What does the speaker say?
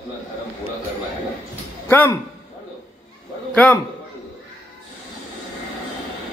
Come. Come.